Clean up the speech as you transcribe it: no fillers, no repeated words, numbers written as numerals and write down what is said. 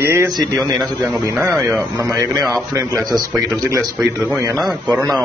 AICTE வந்து என்ன சொல்றாங்க அப்படின்னா, நம்ம ஏற்கனவே ஆஃப்லைன் கிளாஸஸ் போயிட்டு இருக்கு, கிளாஸ் போயிட்டு இருக்கோம். ஏன்னா கொரோனா.